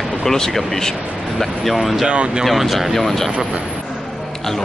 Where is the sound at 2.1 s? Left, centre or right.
Right.